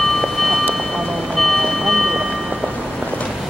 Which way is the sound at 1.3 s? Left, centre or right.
Centre.